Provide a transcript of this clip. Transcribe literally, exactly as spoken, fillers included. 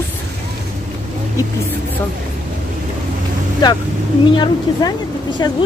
И писаться. Так, у меня руки заняты, ты сейчас будешь.